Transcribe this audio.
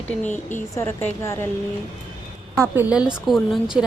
వీటిని, ఈ సొరకాయ గారెల్ని మా పిల్లలు స్కూల్ నుంచి.